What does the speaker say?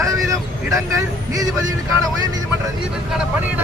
இடங்கள் நீதிபதிகளுக்கான உயர்நீதிமன்ற நீதிபதிகளுக்கான பணியிடங்கள்.